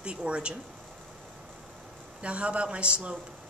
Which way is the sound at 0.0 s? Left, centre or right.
Right.